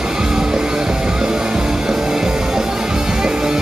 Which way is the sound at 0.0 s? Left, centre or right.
Centre.